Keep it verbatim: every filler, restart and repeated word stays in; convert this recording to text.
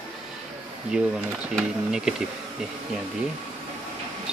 यो भनेपछि नेगेटिभ, ए यहाँ दिएँ।